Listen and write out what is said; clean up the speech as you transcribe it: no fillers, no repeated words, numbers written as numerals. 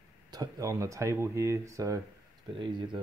on the table here, so it's a bit easier to